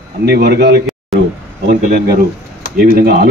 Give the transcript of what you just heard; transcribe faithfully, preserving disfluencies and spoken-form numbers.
అన్ని వర్గాలకి పవన్ కళ్యాణ్ గారు ఏ విధంగా ఆలో